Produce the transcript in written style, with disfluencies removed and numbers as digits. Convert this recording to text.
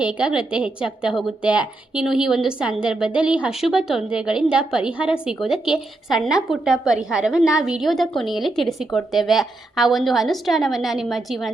ಏಕಾಗ್ರತೆ ಹೆಚ್ಚಾಗ್ತಾ ಹೋಗುತ್ತೆ. ಇನ್ನು ಈ ಒಂದು ಸಂದರ್ಭದಲ್ಲಿ ಅಶುಭ ತೊಂದರೆಗಳಿಂದ ಪರಿಹಾರ ಸಿಗೋದಕ್ಕೆ ಸಣ್ಣ ಪುಟ್ಟ ಪರಿಹಾರವನ್ನು ವಿಡಿಯೋದ ಕೊನೆಯಲ್ಲಿ ತಿಳಿಸಿಕೊಡ್ತೇವೆ. ಆ ಒಂದು ಅನುಷ್ಠಾನವನ್ನು ನಿಮ್ಮ ಜೀವನ.